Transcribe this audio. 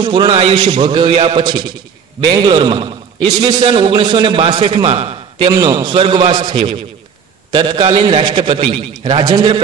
પૂર્ણ આયુષ્ય ભોગવ્યા પછી બેંગ્લોરમાં ઈસવીસન 1962માં તેમનો સ્વર્ગવાસ થયો. તત્કાલીન રાષ્ટ્રપતિ રાજેન્દ્ર